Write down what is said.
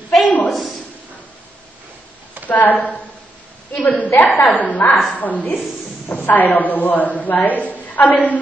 Famous, but even that doesn't last on this side of the world, right? I mean,